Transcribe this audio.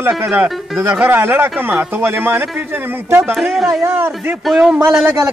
لکه د دغه رالړه کمه، ته ولې ما نه پېژنې؟ مونږ ته پرېږده یار، زه پوهېږم، ماله لږه.